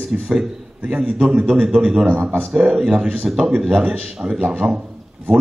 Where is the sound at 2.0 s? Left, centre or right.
Right.